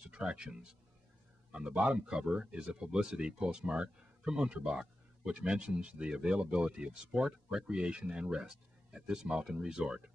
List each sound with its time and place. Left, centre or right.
0.1 s speech: centre
1.8 s speech: right